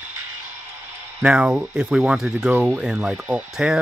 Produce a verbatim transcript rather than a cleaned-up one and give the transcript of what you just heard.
Now, if we wanted to go and like Alt-Tab,